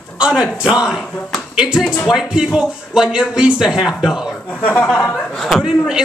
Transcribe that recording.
On a dime. It takes white people like at least a half dollar. But in